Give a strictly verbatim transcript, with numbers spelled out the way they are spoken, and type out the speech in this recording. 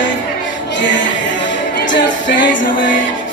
Yeah, it just fades away.